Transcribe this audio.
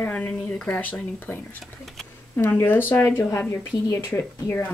Underneath the crash landing plane or something. And on the other side, you'll have your pediatric, your